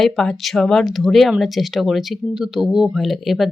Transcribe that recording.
5-6 বার ধরে আমরা চেষ্টা করেছি, কিন্তু তবুও ভয় লাগে। এবার।